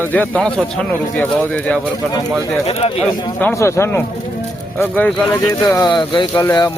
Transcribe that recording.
જે 396 રૂપિયા ભાવ થયો છે. આ પ્રકારનો માલ છે, 396. ગઈકાલે જોઈએ તો ગઈકાલે આ.